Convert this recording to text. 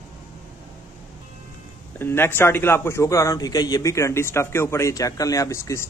Next article आपको show करा रहा हूँ, ठीक है। ये भी करंडी स्टफ के ऊपर है, ये चेक कर लें आप। इसकी।